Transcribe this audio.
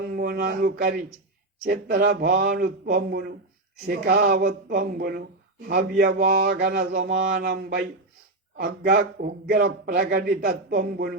ముననుకరించి చిత్రభానుత్వంబును శిఖావత్వంబును హవ్యవాహన సమానంబై ఉగ్ర ప్రకటితత్వంబును.